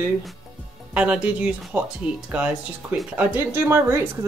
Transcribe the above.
And I did use hot heat, guys, just quick. I didn't do my roots because